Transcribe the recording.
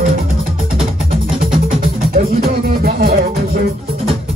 Ẹ̀sìn náà náà dá ọmọ ṣe.